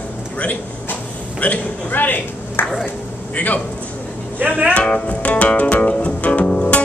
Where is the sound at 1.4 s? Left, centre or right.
Left.